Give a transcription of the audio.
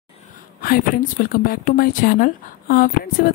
Hi friends, welcome back to my channel. Friends, ಇವತ್ತು